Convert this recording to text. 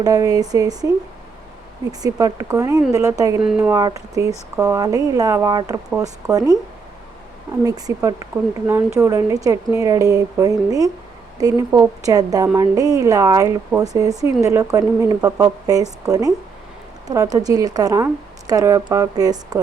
కూడా వేసేసి మిక్సీ పట్టుకొని ఇందులో తగినన్ని వాటర్ తీసుకోవాలి. ఇలా వాటర్ పోసుకొని మిక్సీ పట్టుకుంటున్నాను. చూడండి, చట్నీ రెడీ అయిపోయింది. దీన్ని పోపు చేద్దామండి. ఇలా ఆయిల్ పోసేసి ఇందులో కొన్ని మినపప్పు వేసుకొని తర్వాత జీలకర్ర, కరివేపాకు వేసుకొని.